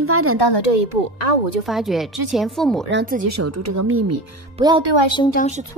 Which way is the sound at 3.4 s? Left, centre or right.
Right.